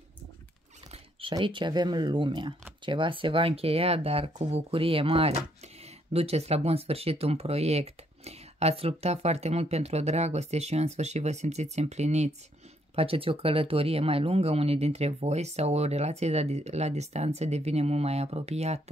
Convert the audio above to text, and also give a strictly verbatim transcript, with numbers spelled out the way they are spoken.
Și aici avem lumea. Ceva se va încheia, dar cu bucurie mare. Duceți la bun sfârșit un proiect. Ați luptat foarte mult pentru o dragoste și în sfârșit vă simțiți împliniți. Faceți o călătorie mai lungă unii dintre voi sau o relație la, la distanță devine mult mai apropiată.